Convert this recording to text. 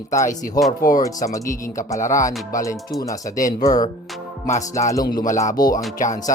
Hintay si Horford sa magiging kapalaran ni Valanciunas sa Denver, mas lalong lumalabo ang tsansa.